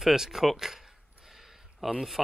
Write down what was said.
First cook on the